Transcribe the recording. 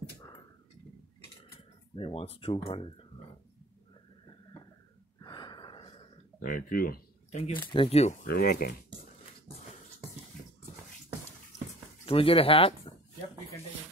He wants 200. Thank you. Thank you. Thank you. You're welcome. Can we get a hat? Yep, you can take it.